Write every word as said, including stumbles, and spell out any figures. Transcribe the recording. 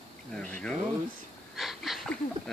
There we go.